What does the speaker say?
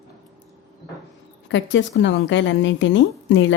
Cut చేసుకున్న వంకాయలన్నింటినీ నీళ్ళ.